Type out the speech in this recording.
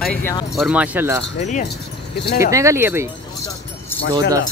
यहाँ और माशाल्लाह ले लिए? कितने का लिए भाई? 2.10।